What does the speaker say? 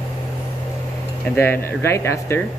And then right after,